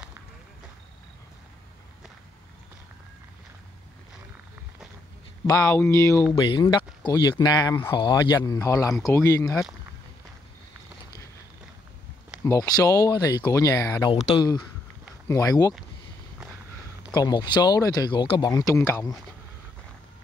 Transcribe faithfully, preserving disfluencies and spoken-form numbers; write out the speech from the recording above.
Bao nhiêu biển đất của Việt Nam họ dành, họ làm của riêng hết. Một số thì của nhà đầu tư ngoại quốc, còn một số đó thì của cái bọn Trung Cộng.